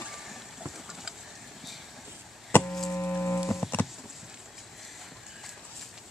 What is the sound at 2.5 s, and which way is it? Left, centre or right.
Chop, left.